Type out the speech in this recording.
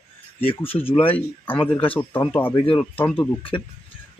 যে 21শে জুলাই আমাদের কাছে অত্যন্ত আবেগের, অত্যন্ত দুঃখের।